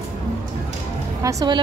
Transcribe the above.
Kaso wala.